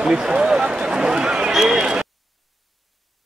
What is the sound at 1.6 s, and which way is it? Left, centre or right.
Speech, centre.